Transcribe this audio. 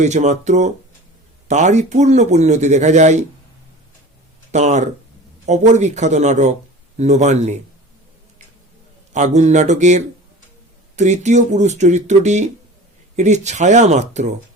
হয়েছে মাত্র, তারই পূর্ণ পরিণতি দেখা যায় তাঁর অপর বিখ্যাত নাটক নবান্নে। আগুন নাটকের তৃতীয় পুরুষ চরিত্রটি এটি ছায়া মাত্র।